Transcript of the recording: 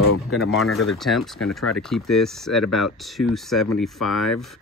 I'm gonna monitor the temps, gonna try to keep this at about 275.